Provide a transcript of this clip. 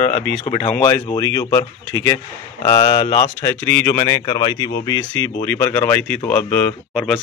अभी इसको बिठाऊंगा इस बोरी के ऊपर, ठीक है। लास्ट हैचरी जो मैंने करवाई थी वो भी इसी बोरी पर करवाई थी, तो अब पर बस।